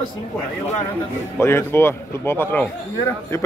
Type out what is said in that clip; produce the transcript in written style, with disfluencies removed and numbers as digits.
Pode, gente boa. Tudo bom, patrão? E o